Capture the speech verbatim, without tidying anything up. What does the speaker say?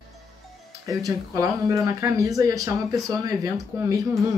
Eu tinha que colar o número na camisa e achar uma pessoa no evento com o mesmo número.